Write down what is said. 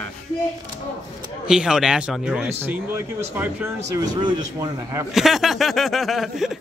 He held ass on your It really ass. seemed like it was 5 turns. It was really just 1.5 turns.